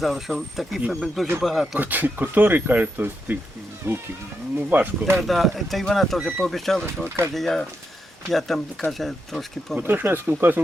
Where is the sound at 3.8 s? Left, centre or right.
Right.